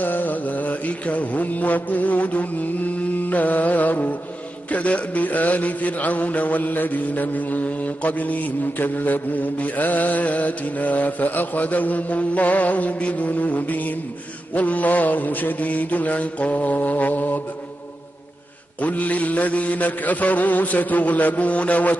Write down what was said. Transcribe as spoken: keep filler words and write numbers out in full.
هم وقود النار. كدأب آل فرعون والذين من قبلهم كذبوا بآياتنا فأخذهم الله بذنوبهم والله شديد العقاب. قل للذين كفروا ستغلبون.